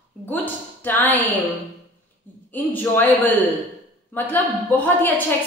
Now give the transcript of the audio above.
Good time, enjoyable, मतलब बहुत ही अच्छा।